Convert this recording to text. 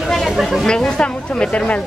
Me gusta mucho meterme al